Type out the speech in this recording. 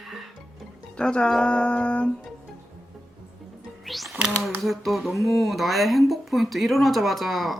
짜잔. 아, 요새 또 너무 나의 행복 포인트, 일어나자마자.